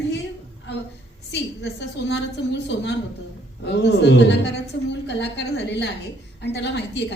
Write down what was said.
हे सी, जसं सोनाराचं मूल सोनार होतं, तसं कलाकाराचं मूल कलाकार झालेलं आहे आणि त्याला माहिती आहे.